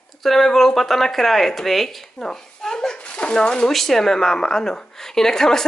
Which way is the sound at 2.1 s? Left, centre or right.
Centre.